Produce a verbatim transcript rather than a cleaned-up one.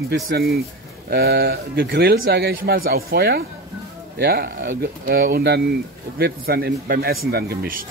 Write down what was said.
Ein bisschen äh, gegrillt, sage ich mal, auf Feuer. Ja, äh, und dann wird es dann im, beim Essen dann gemischt.